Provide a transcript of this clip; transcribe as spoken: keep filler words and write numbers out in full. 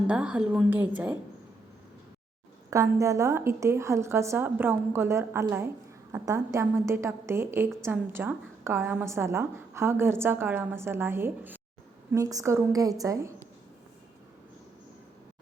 कांदा हलवून घ्यायचा आहे. कांद्याला इथे हलकासा ब्राऊन कलर आलाय. आता त्यामध्ये टाकते एक चमचा काळा मसाला. हा घरचा काळा मसाला आहे. मिक्स करून घ्यायचा आहे.